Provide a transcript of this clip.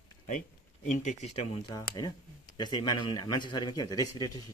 है, intake system हुन्छ हैन। जस्तै मानव मान्छेको शरीरमा के हुन्छ, रेस्पिरेटरी।